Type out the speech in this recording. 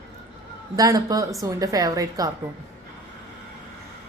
ഇതാണിപ്പോൾ സൂവിന്റെ favourite cartoon.